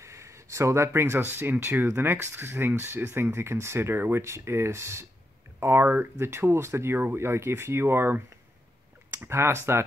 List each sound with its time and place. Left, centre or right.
0.0 s speech: right